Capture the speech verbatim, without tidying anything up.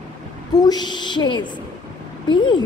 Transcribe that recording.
Push chaise. P.